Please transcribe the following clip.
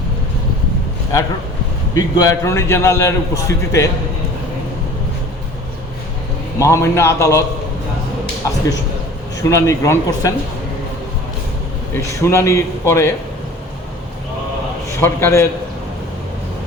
বিজ্ঞ অ্যাটর্নি জেনারেলের উপস্থিতিতে মহামান্য আদালত আজকে শুনানি গ্রহণ করছেন। এই শুনানির পরে সরকারের